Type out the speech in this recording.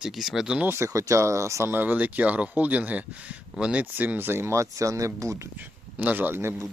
Якісь медоноси, хоча саме великі агрохолдинги, вони цим займатися не будуть. На жаль, не будуть.